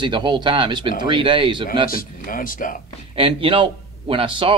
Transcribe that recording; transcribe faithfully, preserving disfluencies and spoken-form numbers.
The whole time. It's been three days of nothing. Nonstop. And, you know, when I saw